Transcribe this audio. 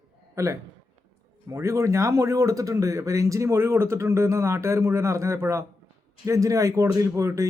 അല്ലേ? ഞാൻ മൊഴി കൊടുത്തിട്ടുണ്ട്, ഇപ്പോൾ രഞ്ജിനി മൊഴി കൊടുത്തിട്ടുണ്ട് എന്ന് നാട്ടുകാർ മുഴുവൻ അറിഞ്ഞത് എപ്പോഴാണ്? രഞ്ജിനി ഹൈക്കോടതിയിൽ പോയിട്ട്.